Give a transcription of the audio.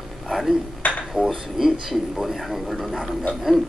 아니, 보수니 진보니 하는 걸로 나눈다면.